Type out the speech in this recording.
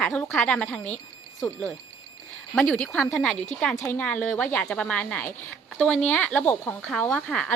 ถ้าลูกค้าดันมาทางนี้สุดเลย มันอยู่ที่ความถนัดอยู่ที่การใช้งานเลยว่าอยากจะประมาณไหน ตัวเนี้ยระบบของเขาอะค่ะ